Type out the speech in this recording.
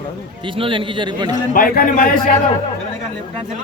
తీసిన వాళ్ళు వెనక్కి జరిగిపోండి. బైకాని మహేష్ యాదవ్.